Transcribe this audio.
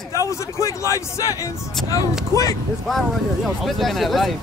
That was a quick life sentence. That was quick. It's viral right here. Yo, spit that shit. Listen.